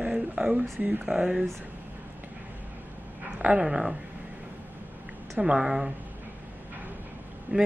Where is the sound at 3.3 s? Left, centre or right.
Right.